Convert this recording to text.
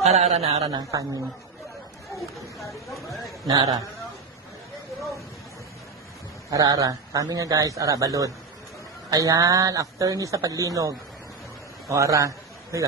Ara, ara na, ara na, coming. Na, ara. Ara, ara. Coming na, guys, ara, balod. Ayan, after ni sa paglinog. O, ara. Uy,